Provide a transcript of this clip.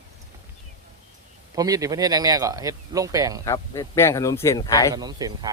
พ่อมีดนี่เพิ่นเฮ็ดหยังแหน่ก็เฮ็ดลงแป้ง ครับเฮ็ดแป้งขนมเส้นขาย แป้งขนมเส้นขาย